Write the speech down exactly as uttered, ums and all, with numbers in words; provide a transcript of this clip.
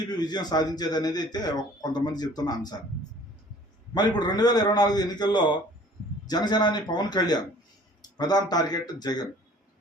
విజయం సాధించేది అనేది అయితే కొంతమంది చెప్తున్న అంశాలు. మరి ఇప్పుడు రెండు వేల ఇరవై నాలుగు ఎన్నికల్లో జనసేనాని పవన్ కళ్యాణ్ ప్రధాన టార్గెట్ జగన్.